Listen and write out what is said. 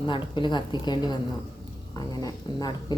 അടുപ്പിൽ കത്തിക്കേണ്ടി വന്നു. അങ്ങനെ അടുപ്പിൽ.